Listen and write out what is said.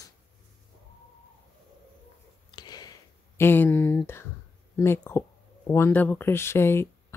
And make 1 double crochet.